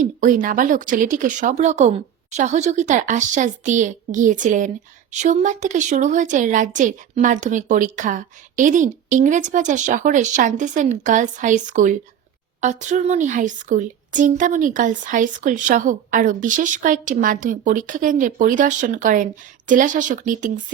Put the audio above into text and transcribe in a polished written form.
ওই নাবালক ছেলেটিকে সব রকম সহযোগিতার আশ্বাস দিয়ে গিয়েছিলেন। সোমবার থেকে শুরু হয়েছে রাজ্যের মাধ্যমিক পরীক্ষা। এদিন ইংরেজবাজার শহরের Shanti Sen girls high school, Atrurmani high school, Chintamani girls high school সহ আরও বিশেষ কয়েকটি মাধ্যমিক পরীক্ষা কেন্দ্রে পরিদর্শন করেন জেলাশাসক নিতিন।